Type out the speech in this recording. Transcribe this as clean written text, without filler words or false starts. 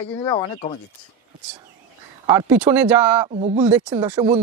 নিলে অনেক কমে দিচ্ছি। আচ্ছা, আর পিছনে যা মুকুল দেখছেন দর্শক বন্ধু।